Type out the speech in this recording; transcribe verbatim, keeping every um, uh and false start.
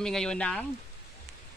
Kami ngayon ng